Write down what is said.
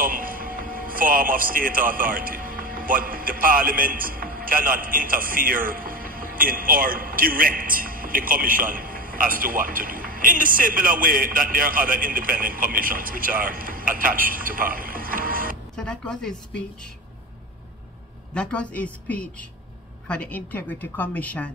Form of state authority, but the parliament cannot interfere in or direct the commission as to what to do. In the similar way that there are other independent commissions which are attached to parliament. So that was his speech. That was his speech for the Integrity Commission.